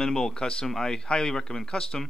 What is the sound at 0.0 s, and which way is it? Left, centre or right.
Speech, centre.